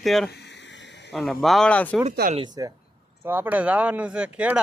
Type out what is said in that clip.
અને બાવળા 47 છે. તો આપણે જવાનું છે ખેડા.